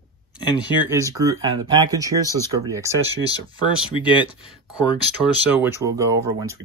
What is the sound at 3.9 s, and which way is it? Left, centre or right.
Speech, centre.